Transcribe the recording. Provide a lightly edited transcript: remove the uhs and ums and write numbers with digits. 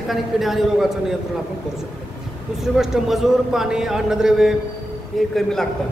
ठिकाणी किडे आणि रोगाचं नियंत्रण आपण करू शकतो. दुसरी गोष्ट, मजूर, पाणी, अन्नद्रव्ये हे कमी लागतात.